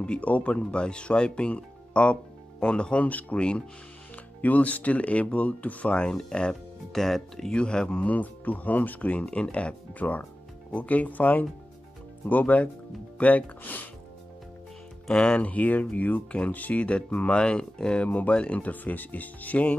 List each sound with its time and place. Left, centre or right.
0.2 s speech: left
3.1 s speech: left
3.3 s speech: left
4.4 s speech: left
5.9 s speech: left
6.9 s speech: centre
7.5 s speech: left
8.1 s speech: left
15.0 s speech: centre
15.3 s speech: left
16.8 s speech: left
18.0 s speech: left
18.7 s speech: left